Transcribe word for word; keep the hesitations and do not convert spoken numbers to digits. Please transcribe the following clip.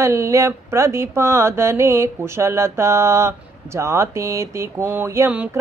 कैवल्यप्रतिपादने कुशलता जातेति कोऽयं।